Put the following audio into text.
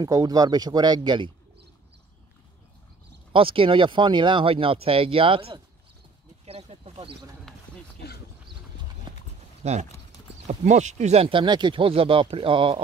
A udvarba, és akkor reggeli. Az kéne, hogy a Fanni lehagyná a cegját. Mit keresett a padiban? Nem. Hát most üzentem neki, hogy hozza be a